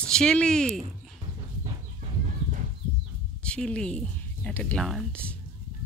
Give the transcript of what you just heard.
Chili. Chili at a glance.